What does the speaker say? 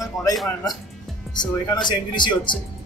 করাই হয় না। সো এখানেও সেম জিনিসই হচ্ছে।